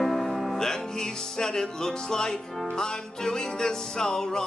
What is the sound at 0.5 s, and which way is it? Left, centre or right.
Music, centre.